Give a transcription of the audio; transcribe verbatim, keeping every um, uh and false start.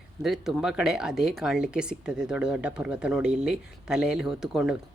ಅಂದರೆ ತುಂಬ ಕಡೆ ಅದೇ ಕಾಣಲಿಕ್ಕೆ ಸಿಗ್ತದೆ, ದೊಡ್ಡ ದೊಡ್ಡ ಪರ್ವತ. ನೋಡಿ, ಇಲ್ಲಿ ತಲೆಯಲ್ಲಿ ಹೊತ್ತುಕೊಂಡು.